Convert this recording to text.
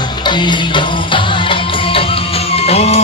ઓ.